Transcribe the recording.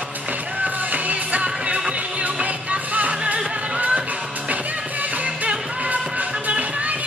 You'll be sorry when you wake up all alone. You can't give me more. I'm gonna find.